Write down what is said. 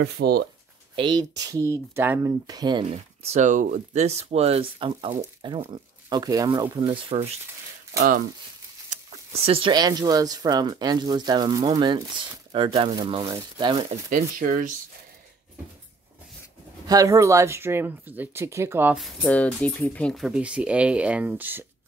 Wonderful AT diamond pin. So this was, I don't, okay, I'm gonna open this first. Sister Angela's from Angela's Diamond Moment, or Diamond Moment, Diamond Adventures, had her live stream to kick off the DP Pink for BCA, and